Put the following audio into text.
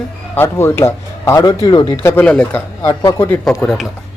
అటు ఇట్లా ఆడోటి ఈడోటి ఇటుక పిల్ల లెక్క, అటు పక్కోటి ఇటు పక్కోటి అట్లా.